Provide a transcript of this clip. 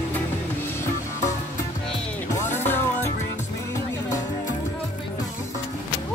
You wanna know what brings me here?